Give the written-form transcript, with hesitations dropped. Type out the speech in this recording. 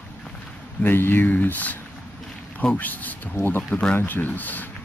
They use posts to hold up the branches.